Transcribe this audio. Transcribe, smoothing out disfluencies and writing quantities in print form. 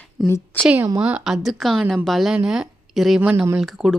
நிச்சயமாக அதுக்கான பலனை இறைவன் நம்மளுக்கு.